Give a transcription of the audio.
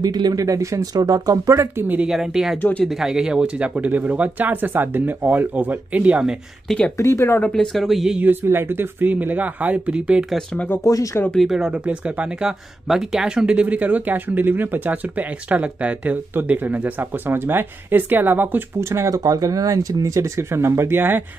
btlimitededitionstore.com। Product की मेरी guarantee है, जो चीज दिखाई गई है वो चीज आपको डिलीवर होगा 4 से 7 दिन में ऑल ओवर इंडिया में, ठीक है। Prepaid order place करोगे, ये USB light होती है, फ्री मिलेगा हर प्रीपेड कस्टमर को। कोशिश करो prepaid order place कर पाने का। बाकी cash on delivery करोगे, cash on delivery में 50 रुपए एक्स्ट्रा लगता है, तो देख लेना जैसा आपको समझ में आए। इसके अलावा कुछ पूछना है तो कॉल कर लेना, नीचे डिस्क्रिप्शन नंबर दिया है।